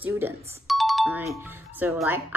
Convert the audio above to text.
Students. Alright, so like.